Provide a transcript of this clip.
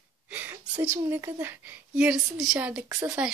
Saçım ne kadar yarısı dışarıda, kısa saç.